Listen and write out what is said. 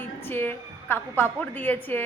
দিচ্ছে, কাকু পাঁপড় দিয়েছে।